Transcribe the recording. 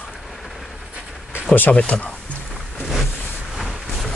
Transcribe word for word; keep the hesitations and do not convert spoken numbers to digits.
結構喋ったな。